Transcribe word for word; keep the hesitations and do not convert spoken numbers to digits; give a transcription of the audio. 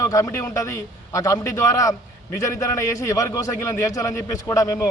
Committee ఉంటుంది. ఆ committee ద్వారా నిజ నిర్ధారణ చేసి ఎవరి గోసంఖ్యలను తేల్చాలని చెప్పేసి కూడా మేము.